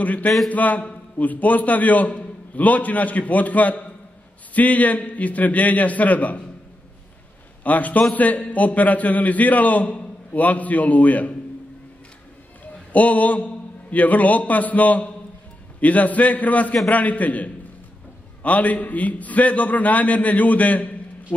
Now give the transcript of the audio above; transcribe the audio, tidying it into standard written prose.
Tužiteljstva uspostavio zločinački pothvat s ciljem istrebljenja Srba, a što se operacionaliziralo u akciji Oluja. Ovo je vrlo opasno i za sve hrvatske branitelje, ali i sve dobronamjerne ljude u